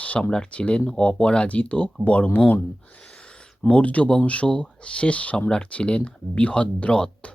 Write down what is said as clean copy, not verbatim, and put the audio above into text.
সম্রাট ছিলেন অপরাজিত বর্মন। মৌর্য বংশ শেষ সম্রাট ছিলেন বৃহদ্রথ।